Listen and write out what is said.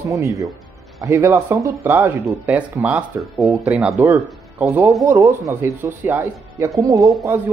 Nível. A revelação do traje do Taskmaster, ou treinador, causou alvoroço nas redes sociais e acumulou quase